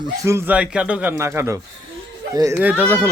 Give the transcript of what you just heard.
চুল যাই কাটুক আর না কাটুক, এই দরজা খোলো।